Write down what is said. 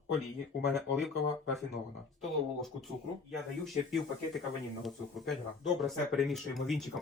Олії, у мене оливкова рафінована, столову ложку цукру. Я даю ще пів пакетика ванільного цукру, 5 грам. Добре все перемішуємо вінчиком.